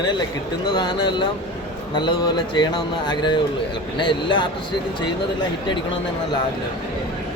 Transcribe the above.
അങ്ങനെയല്ല, കിട്ടുന്ന സാധനമെല്ലാം നല്ലതുപോലെ ചെയ്യണമെന്ന് ആഗ്രഹമേ ഉള്ളൂ. പിന്നെ എല്ലാ ആർട്ടിസ്റ്റുകൾക്കും ചെയ്യുന്നതെല്ലാം ഹിറ്റ് അടിക്കണമെന്ന് തന്നെ നല്ല ആഗ്രഹം.